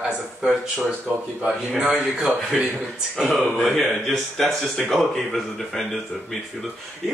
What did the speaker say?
As a third choice goalkeeper, you know you got a pretty good team. Oh, well, yeah, that's just the goalkeepers, the defenders, the midfielders.